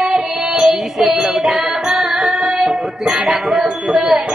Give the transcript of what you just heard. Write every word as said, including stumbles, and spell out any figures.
We ஷேப்பில் விட்டுருக்கலாம். ஒருத்திக்கு பின்னால் ஒருத்தி தெரியாது.